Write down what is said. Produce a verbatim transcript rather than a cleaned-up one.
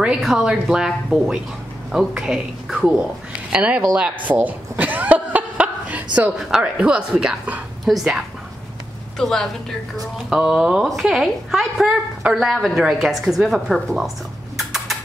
Gray colored black boy. Okay, cool. And I have a lap full. So, all right, who else we got? Who's that? The lavender girl. Okay. Hi, Perp. Or lavender, I guess, because we have a purple also.